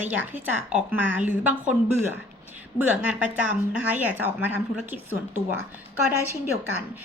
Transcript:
อยากที่จะออกมาหรือบางคนเบื่อ เบื่องานประจำนะคะ อยากจะออกมาทำธุรกิจส่วนตัว ก็ได้เช่นเดียวกัน